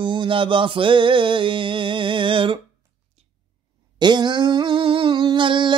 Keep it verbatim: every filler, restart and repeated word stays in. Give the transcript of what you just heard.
بصير. إن.